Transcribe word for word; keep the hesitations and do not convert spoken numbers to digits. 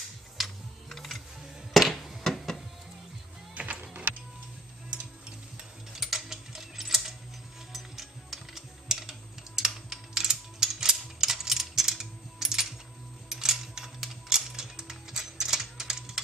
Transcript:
(no speech)